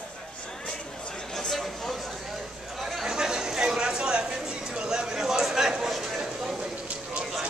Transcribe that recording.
Hey, when I saw that 15-11, I was like.